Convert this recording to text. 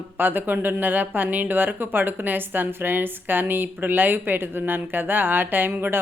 11:30 12 వరకు పడుకునేస్తాను ఫ్రెండ్స్. కానీ ఇప్పుడు లైవ్ పెడుతున్నాను కదా, ఆ టైం కూడా.